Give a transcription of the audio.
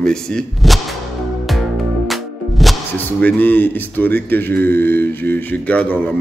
Messi. Ce souvenir historique que je garde dans la